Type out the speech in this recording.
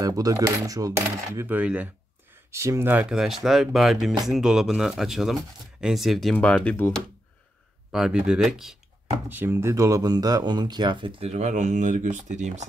Bu da görmüş olduğunuz gibi böyle. Şimdi arkadaşlar Barbie'mizin dolabını açalım. En sevdiğim Barbie bu. Barbie bebek. Şimdi dolabında onun kıyafetleri var. Onları göstereyim size.